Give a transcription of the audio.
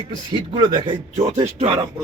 একটু সিটগুলো দেখাই, যথেষ্ট আরাম।